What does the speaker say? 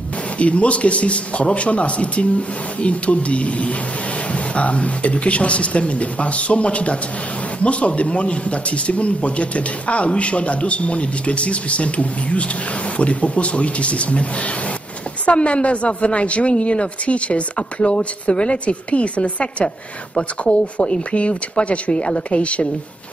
In most cases, corruption has eaten into the education system in the past so much that most of the money that is even budgeted, are we sure that those money, the 26%, will be used for the purpose for which it is meant? Some members of the Nigerian Union of Teachers applaud the relative peace in the sector, but call for improved budgetary allocation.